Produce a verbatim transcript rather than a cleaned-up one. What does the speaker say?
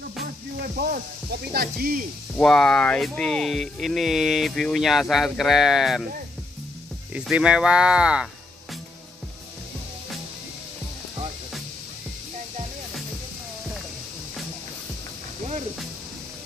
Kopi Taji. Wah, ini ini view-nya sangat keren. Istimewa.